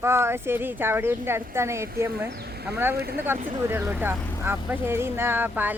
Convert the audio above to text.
അപ്പോൾ ശരി, ചാവടിയൂരിന്റെ അടുത്താണ് ATM. നമ്മളെ വീട്ടിൽ നിന്ന് കുറച്ച് ദൂരമുള്ളൂ കേട്ടോ. അപ്പോൾ ശരി, എന്നാൽ.